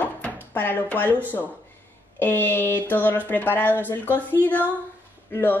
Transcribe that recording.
Para lo cual uso todos los preparados del cocido, los